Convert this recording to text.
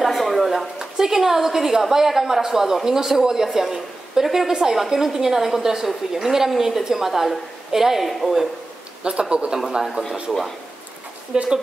Razón, Lola. Sei que nada do que diga vai a calmar a súa dor, nin o seu odio hacia min. Pero quero que saiban que eu non tiña nada en contra do seu fillo, nin era a miña intención matalo. Era el ou eu. Nós tampouco temos nada en contra súa. Desculpe.